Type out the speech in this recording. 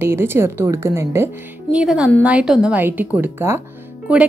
ചെയ്ത് ചേർത്ത് കൊടുക്കുന്നുണ്ട്. ഇനി ഇത് നന്നായിട്ടൊന്ന് വഴറ്റി കൊടുക്കുക. കൂടെ